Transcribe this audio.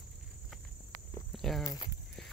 Yeah.